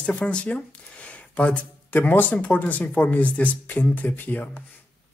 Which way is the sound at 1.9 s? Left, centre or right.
Left.